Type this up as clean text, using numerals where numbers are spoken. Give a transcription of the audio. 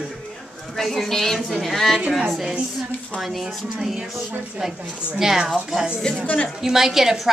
Write your names and addresses on these, please. Like now, because you might get a